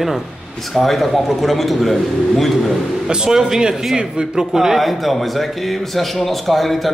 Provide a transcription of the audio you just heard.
Não. Esse carro aí tá com uma procura muito grande, muito grande. É só eu vim aqui e procurei. Ah, então, mas é que você achou o nosso carro aí na internet.